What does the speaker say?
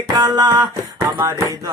কালা। আমার হৃদয়।